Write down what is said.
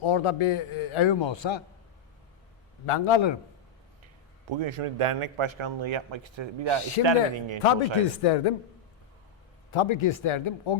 Orada bir evim olsa ben kalırım. Bugün şimdi dernek başkanlığı yapmak bir daha ister miydin genç Tabii ki olsaydın? isterdim. Tabii ki isterdim. O